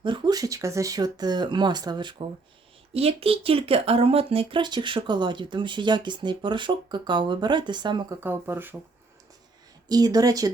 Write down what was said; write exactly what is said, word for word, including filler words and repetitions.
Верхушечка за счет масла вершкового. І який тільки аромат найкращих шоколадів, тому що якісний порошок какао, вибирайте саме какао-порошок. І, до речі,